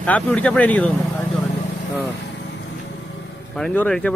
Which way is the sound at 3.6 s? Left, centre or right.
Centre.